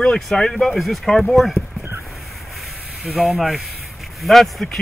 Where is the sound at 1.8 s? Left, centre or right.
Right.